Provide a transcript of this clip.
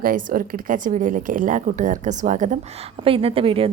Guys, ഒരു കിടക്കാച്ച വീഡിയോയിലേക്ക് എല്ലാ കൂട്ടുകാർക്കും സ്വാഗതം. അപ്പോൾ ഇന്നത്തെ വീഡിയോ.